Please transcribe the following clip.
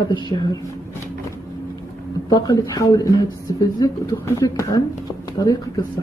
هذا الشهر. الطاقة اللي تحاول إنها تستفزك وتخرجك عن طريقك الصحيح.